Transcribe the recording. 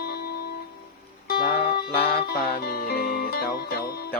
ลา ลา ฟา มี เร แต๋วแต๋วแต๋